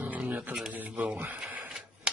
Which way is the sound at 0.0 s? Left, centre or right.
Right.